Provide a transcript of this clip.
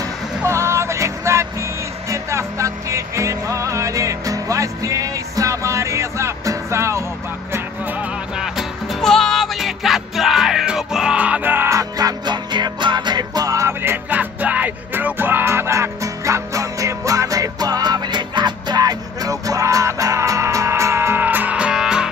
Павлик напиздит остатки эмали, гвоздей саморезов за оба кармана. Павлик, отдай рубанок, гондон ебаный, Павлик, отдай рубанок, гондон ебаный, Павлик, отдай рубанок.